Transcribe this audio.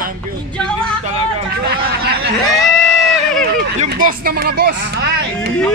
Yung jowa ko! Yung boss ng mga boss.